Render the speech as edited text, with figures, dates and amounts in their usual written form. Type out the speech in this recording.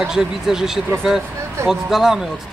Także widzę, że się trochę oddalamy od